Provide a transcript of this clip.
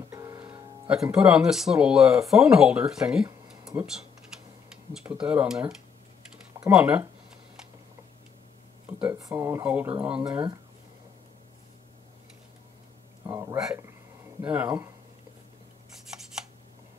I can put on this little phone holder thingy. Whoops. Let's put that on there. Come on now. Put that phone holder on there. All right. Now,